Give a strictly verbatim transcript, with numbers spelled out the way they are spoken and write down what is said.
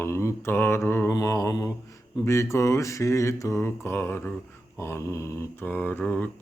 অন্তর মম বিকশিত কর অন্তর।